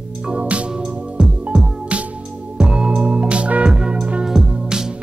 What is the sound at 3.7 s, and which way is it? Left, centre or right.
Music, centre.